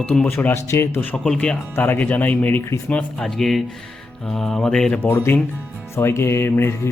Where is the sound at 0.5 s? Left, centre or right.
Left.